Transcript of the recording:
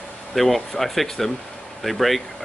They won't. I fix them. They break.